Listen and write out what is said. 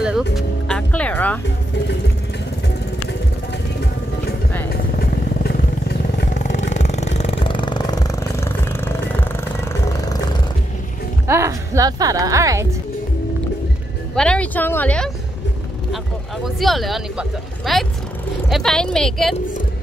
A little clearer. Right. Ah, Lord Father. All right. When I reach on all you, I go see all on the bottom, right? If I make it.